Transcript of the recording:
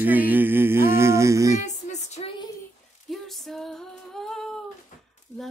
Tree, oh Christmas tree, you're so